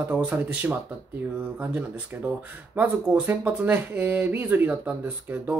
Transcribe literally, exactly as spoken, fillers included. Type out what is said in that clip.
方をされてしまったっていう感じなんですけど、まずこう先発ね、えー、ビーズリーだったんですけど、